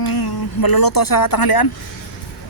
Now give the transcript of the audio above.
Maluluto sa tanghalian.